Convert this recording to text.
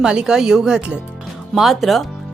मालिका येऊ घातल्यात. मात्र.